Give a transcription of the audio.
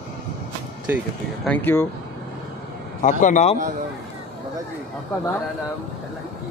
ठीक है, ठीक है, thank you. आपका नाम? आपका नाम?